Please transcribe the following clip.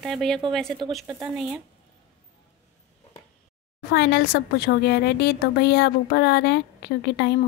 है भैया को वैसे तो कुछ पता नहीं है। फाइनल सब कुछ हो गया रेडी। तो भैया अब ऊपर आ रहे हैं क्योंकि टाइम।